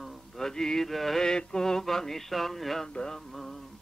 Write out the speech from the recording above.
भजिरहेको भनी सम्झँदा म।